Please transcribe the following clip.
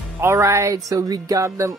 Alright, so we got them